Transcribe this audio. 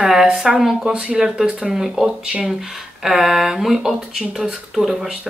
Salmon Concealer to jest ten mój odcień. Mój odcień to jest który właśnie?